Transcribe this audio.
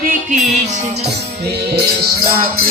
Krishna. Krishna.